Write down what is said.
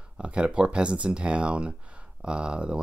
Kind of poor peasants in town, the